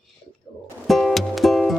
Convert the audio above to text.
তো।